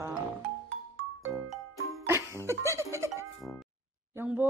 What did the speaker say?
영보.